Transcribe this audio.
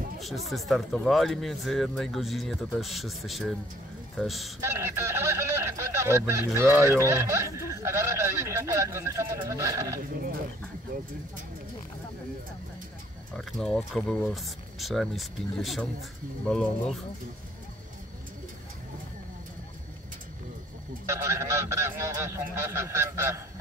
Wszyscy startowali mniej więcej jednej godzinie, to też wszyscy się też obniżają. Tak na oko było przynajmniej z 50 balonów.